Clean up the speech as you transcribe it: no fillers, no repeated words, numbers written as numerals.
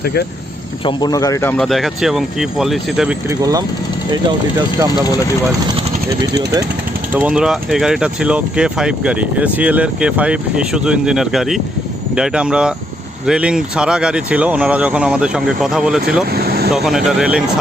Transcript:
থেকে সম্পূর্ণ গাড়িটা আমরা দেখাচ্ছি এবং কি পলিসিতে বিক্রি করলাম এইটাও ডিটেলসটা আমরা বলে দিব আজ এই ভিডিওতে। তো বন্ধুরা, এই গাড়িটা ছিল K5 গাড়ি, ACL এর K5 Isuzu ইঞ্জিনের গাড়ি। গাড়িটা আমরা রেলিং ছাড়া গাড়ি ছিল, ওনারা যখন আমাদের সঙ্গে কথা বলেছিল তখন এটা রেলিং।